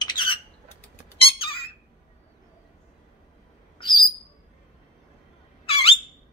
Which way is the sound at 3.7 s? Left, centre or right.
Centre.